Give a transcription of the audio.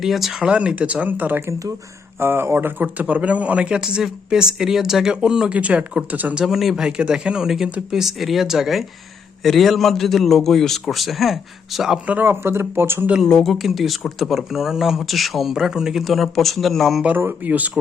Area ছাড়া নিতে চান তারা কিন্তু অর্ডার করতে পারবেন। এবং অনেকে আছে যে পেস এরিয়ার জায়গায় অন্য কিছু অ্যাড করতে চান, যেমন এই ভাইকে দেখেন, উনি কিন্তু পেস এরিয়ার জায়গায় রিয়াল মাদ্রিদের লোগো ইউজ করছে। হ্যাঁ, সো আপনারাও আপনাদের পছন্দের লোগো কিন্তু ইউজ করতে পারবেন। ওনার নাম হচ্ছে সম্রাট, উনি কিন্তু ওনার পছন্দের নাম্বারও ইউজ।